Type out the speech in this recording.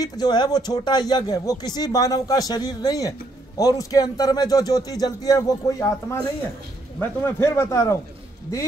जो है वो छोटा यज्ञ है, वो किसी मानव का शरीर नहीं है और उसके अंतर में जो ज्योति जलती है वो कोई आत्मा नहीं है। मैं तुम्हें फिर बता रहा हूँ।